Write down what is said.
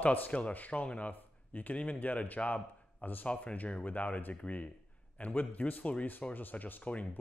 Taught skills are strong enough, you can even get a job as a software engineer without a degree. And with useful resources such as coding.